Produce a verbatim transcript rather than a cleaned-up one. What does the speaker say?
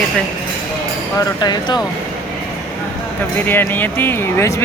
येते परोठा येतो का बिर्याणी येते व्हेज.